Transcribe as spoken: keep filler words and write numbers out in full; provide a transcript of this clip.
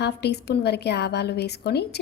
Half tea spoon వరకు ఆవాలు వేసుకొని.